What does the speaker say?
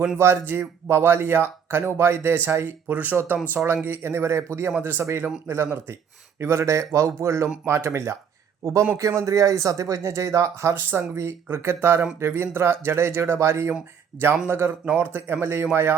കുൻവാർജി ബവാലിയ, കനുഭായ് ദേശായി, പുരുഷോത്തം സോളങ്കി എന്നിവരെ പുതിയ മന്ത്രിസഭയിലും നിലനിർത്തി. ഇവരുടെ വകുപ്പുകളിലും മാറ്റമില്ല. ഉപമുഖ്യമന്ത്രിയായി സത്യപ്രതിജ്ഞ ചെയ്ത ഹർഷ് സംഘ്വി ക്രിക്കറ്റ് താരം രവീന്ദ്ര ജഡേജയുടെ ഭാര്യയും ജാംനഗർ നോർത്ത് MLA-യുമായ.